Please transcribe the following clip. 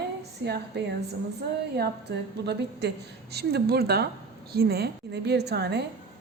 Siyah beyazımızı yaptık. Bu da bitti. Şimdi burada yine bir tane.